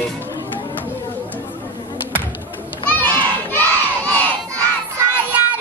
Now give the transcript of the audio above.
Saya.